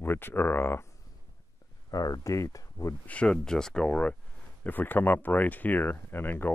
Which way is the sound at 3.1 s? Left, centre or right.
Centre.